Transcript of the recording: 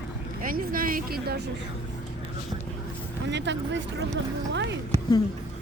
Я не знаю, який даже. Вони так швидко забивають.